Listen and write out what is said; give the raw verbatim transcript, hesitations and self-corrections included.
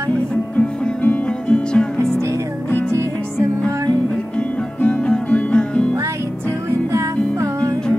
I still need to hear some more. Why you doing that for?